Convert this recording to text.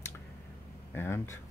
And